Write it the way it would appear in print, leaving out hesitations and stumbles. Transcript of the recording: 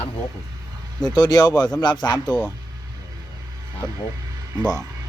36 ในตัวเดียวบ่สำหรับสามตัว 36 บ่